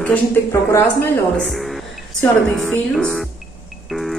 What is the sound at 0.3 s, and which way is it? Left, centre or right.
Speech, left.